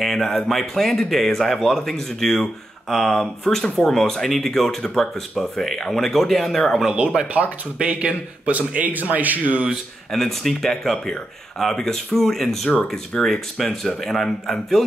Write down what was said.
And my plan today is I have a lot of things to do. First and foremost, I need to go to the breakfast buffet. I want to go down there, I want to load my pockets with bacon, put some eggs in my shoes, and then sneak back up here. Because food in Zurich is very expensive, and I'm feeling